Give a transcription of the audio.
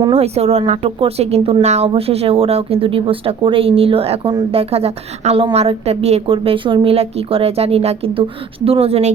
মনে হয়েছে ওরা নাটক করছে, কিন্তু না, অবশেষে ওরাও কিন্তু ডিভোর্সটা করেই নিল। এখন দেখা যাক আলম আর একটা বিয়ে করবে, শর্মিলা কি করে জানি না, কিন্তু দুজনেই।